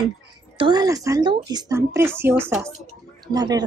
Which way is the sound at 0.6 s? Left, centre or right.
Centre.